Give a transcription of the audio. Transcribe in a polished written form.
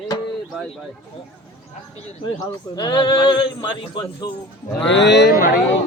એ મારી પંચો. એ મારી.